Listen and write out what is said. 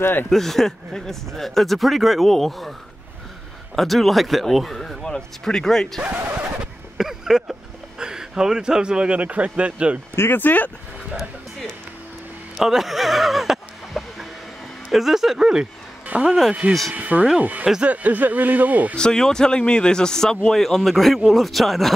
I think this is it. It's a pretty great wall. Yeah. I do like that wall. Yeah, it's pretty great. How many times am I going to crack that joke? You can see it? I can see it. Oh, that... Is this it really? I don't know if he's for real. Is that really the wall? So you're telling me there's a subway on the Great Wall of China?